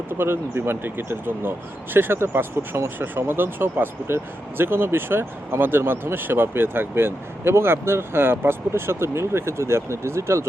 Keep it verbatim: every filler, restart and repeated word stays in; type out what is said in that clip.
করতে পারেন বিমান টিকিটের জন্য। সেই সাথে পাসপোর্ট সমস্যার সমাধান সহ পাসপোর্টের যে কোনো বিষয়ে আমাদের মাধ্যমে সেবা পেয়ে থাকবেন। এবং আপনার পাসপোর্টের সাথে মিল রেখে যদি আপনি ডিজিটাল।